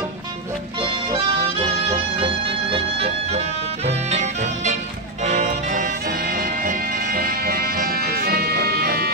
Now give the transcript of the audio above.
(no speech)